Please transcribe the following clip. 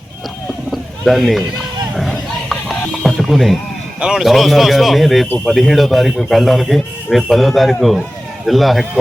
దాన్ని పట్టుకుని గవర్నర్ గారిని రేపు 17వ తారీఖు వెళ్ళడానికి, రేపు 10వ తారీఖు జిల్లా హెడ్.